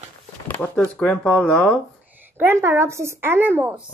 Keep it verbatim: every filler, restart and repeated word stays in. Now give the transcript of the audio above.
What does Grandpa love? Grandpa loves his animals.